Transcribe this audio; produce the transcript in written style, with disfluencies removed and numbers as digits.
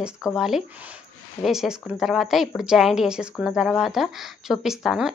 వేసుకోవాలి. వేసేసుకున్న తర్వాత ఇప్పుడు జాయింట్ చేసేసుకున్న తర్వాత చూపిస్తాను.